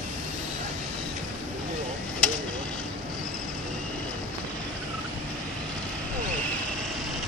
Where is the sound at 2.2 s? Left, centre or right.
Centre.